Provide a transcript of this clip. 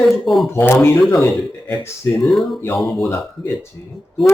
건 범위를 정해줄 때 x는 0보다 크겠지. 또.